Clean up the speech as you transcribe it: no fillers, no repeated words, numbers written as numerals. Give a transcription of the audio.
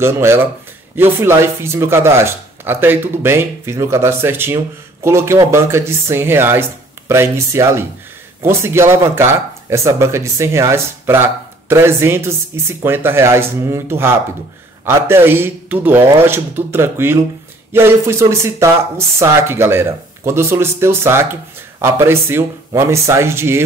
Ela. E eu fui lá e fiz meu cadastro. Até aí tudo bem, fiz meu cadastro certinho, coloquei uma banca de R$ 100 para iniciar ali. Consegui alavancar essa banca de R$ 100 para R$ 350 muito rápido. Até aí tudo ótimo, tudo tranquilo. E aí eu fui solicitar o saque, galera. Quando eu solicitei o saque, apareceu uma mensagem de erro.